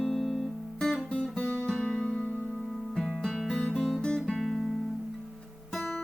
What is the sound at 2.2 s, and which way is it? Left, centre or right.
Music, left.